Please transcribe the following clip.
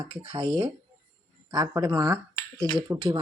মাকে খাইয়ে তারপরে মা এই যে পুঁটি।